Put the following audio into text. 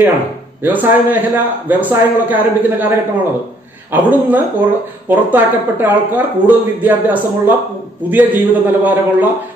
വ്യവസായ മേഖല, വ്യവസായങ്ങളൊക്കെ ആരംഭിക്കുന്ന കാലഘട്ടമാണത്. അവിടുന്ന് പുറത്താക്കപ്പെട്ട ആൾക്കാർ കൂടുതൽ വിദ്യാഭ്യാസമുള്ള, പുതിയ ജീവിത നിലവാരമുള്ള,